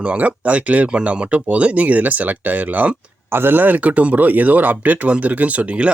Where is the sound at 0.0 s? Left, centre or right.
Right.